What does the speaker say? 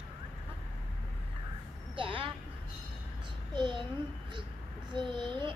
That in the.